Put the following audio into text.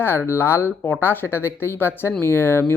আর লাল potash, এটা দেখতেই পাচ্ছেন।